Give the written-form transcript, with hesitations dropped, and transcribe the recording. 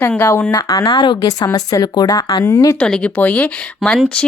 ఉన్న అనారోగ్య సమస్యలు కూడా అన్నీ తొలగిపోయి మంచి.